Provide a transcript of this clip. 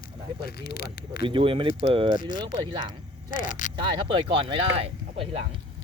พี่เปิดวิทยุก่อนพี่เปิด วิทยุยังไม่ได้เปิด วิทยุต้องเปิดทีหลัง ใช่เหรอ ใช่ ถ้าเปิดก่อนไม่ได้ต้องเปิดทีหลัง